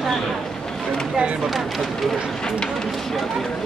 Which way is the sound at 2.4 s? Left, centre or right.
Centre.